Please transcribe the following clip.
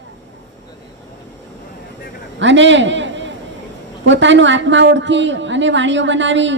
અને પોતાનું આત્મા ઓળખી અને વાણીઓ બનાવી.